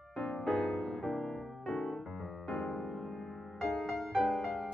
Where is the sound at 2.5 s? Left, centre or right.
Centre.